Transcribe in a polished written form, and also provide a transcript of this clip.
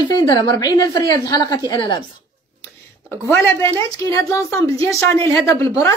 2000 درهم، 40000 ريال الحلقات اللي أنا لابسه. Donc voilà بنات، كاين هاد l'ensemble ديال شانيل هذا بال bracelet.